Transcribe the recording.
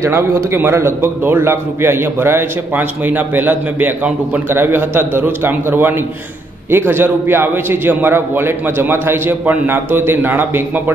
જણાવ્યું હતું કે મારા લગભગ 1.5 લાખ રૂપિયા અહીંયા ભરાયા છે. 5 મહિના પહેલાં જ મેં બે એકાઉન્ટ ઓપન કરાવ્યા હતા. દરરોજ કામ કરવાની 1000 રૂપિયા આવે છે, જે અમારા વોલેટમાં જમા થાય છે, પણ ના તો તે નાણાં બેંકમાં પડે.